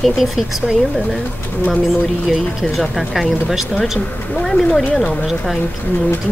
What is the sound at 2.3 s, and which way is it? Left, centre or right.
Speech, centre.